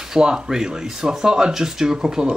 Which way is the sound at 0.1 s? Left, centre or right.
Centre.